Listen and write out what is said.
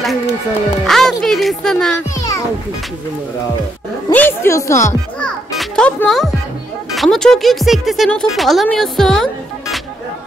Aferin sana. Aferin sana. Alkış kızıma. Bravo. Ne istiyorsun? Top mu? Ama çok yüksekte, sen o topu alamıyorsun.